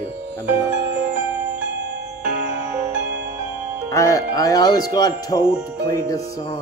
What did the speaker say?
I don't know. I always got told to play this song.